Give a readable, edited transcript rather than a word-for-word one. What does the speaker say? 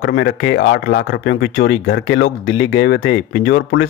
में रखे 8 लाख रुपयों की चोरी। घर के लोग दिल्ली गए हुए थे। पिंजौर पुलिस।